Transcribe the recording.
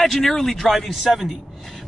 Imaginarily driving 70.